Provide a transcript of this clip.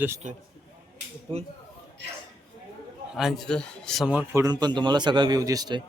दिसतोय इथून आणि तिथं समोर पुढून पण तुम्हाला सगळा व्ह्यू दिसतोय.